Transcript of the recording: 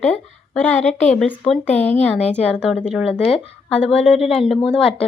ഒരു അര table spoon തേങ്ങയാണ് ചേർത്ത് കൊടുത്തിട്ടുള്ളത്. അതുപോലെ ഒരു 2-3 വറ്റൽ.